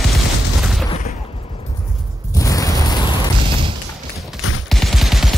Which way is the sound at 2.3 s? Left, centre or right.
Centre.